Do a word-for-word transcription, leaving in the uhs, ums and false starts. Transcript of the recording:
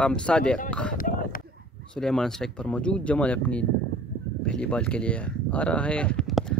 Sadiq. Suleman strike पर मौजूद, जमाल अपनी पहली बॉल के लिए आ रहा है।